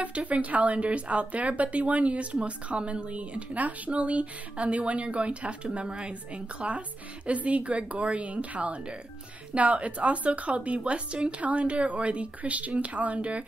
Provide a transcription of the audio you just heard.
Different calendars out there, but the one used most commonly internationally and the one you're going to have to memorize in class is the Gregorian calendar. Now, it's also called the Western calendar or the Christian calendar.